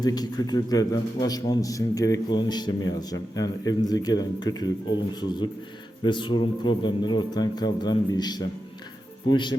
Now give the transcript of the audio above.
Evdeki kötülüklerden ulaşmanız için gerekli olan işlemi yazacağım. Yani evinize gelen kötülük, olumsuzluk ve sorun problemleri ortadan kaldıran bir işlem. Bu işlemi